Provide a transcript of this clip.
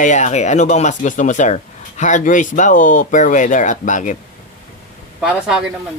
Yake. Ano bang mas gusto mo, sir? Hard race ba o fair weather at bakit? Para sa akin naman,